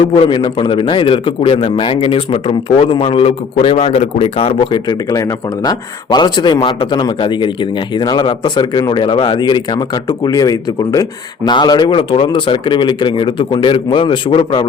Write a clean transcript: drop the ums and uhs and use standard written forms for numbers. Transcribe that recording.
மறுபுறம் என்ன பண்ணுது அப்படின்னா இதில் இருக்கக்கூடிய அந்த மேங்கனீஸ் மற்றும் போதுமான அளவுக்கு குறைவாக இருக்கக்கூடிய கார்போஹைட்ரேட்டுகள்லாம் என்ன பண்ணுதுன்னா வளர்ச்சிதை மாற்றத்தை நமக்கு அதிகரிக்குதுங்க. இதனால ரத்த சர்க்கரையினுடைய அளவை அதிகரிக்காம கட்டுக்குள்ளேயே வைத்துக்கொண்டு நாளடைவில் தொடர்ந்து சர்க்கரை வள்ளிக்கிழங்கு எடுத்துக்கொண்டே இருக்கும்போது அந்த சுகர் ப்ராப்ளம்.